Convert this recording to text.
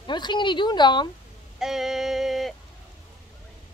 En wat gingen die doen dan?